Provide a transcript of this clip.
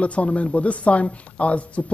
Tournament, but this time to